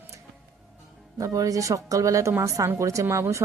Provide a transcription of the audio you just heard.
তারপরে যে সকালবেলায় তো মা স্নান করেছে, মা বোন।